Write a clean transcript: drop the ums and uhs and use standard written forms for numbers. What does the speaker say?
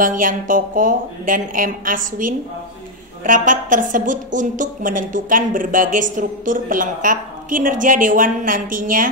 Yantoko, dan M. Aswin. Rapat tersebut untuk menentukan berbagai struktur pelengkap kinerja Dewan nantinya.